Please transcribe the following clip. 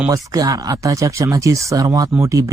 नमस्कार, आताच्या क्षणाची सर्वात मोठी.